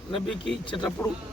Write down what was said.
రబీకి ఇచ్చేటప్పుడు.